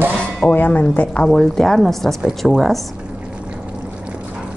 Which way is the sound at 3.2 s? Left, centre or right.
Right.